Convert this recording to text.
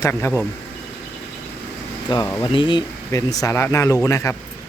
ท่านครับผม ก็วันนี้เป็นสาระน่ารู้นะครับ